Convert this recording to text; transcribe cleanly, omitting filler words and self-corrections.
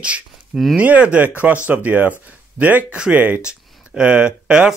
Near the crust of the earth, they create earth.